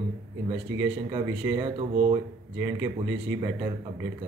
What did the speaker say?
Investigation का विषय है तो वो J&K police ही बेटर अपडेट कर।